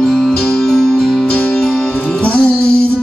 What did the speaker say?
Quietly the